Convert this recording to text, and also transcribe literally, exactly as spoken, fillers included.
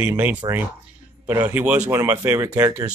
Mainframe. But uh, he was one of my favorite characters.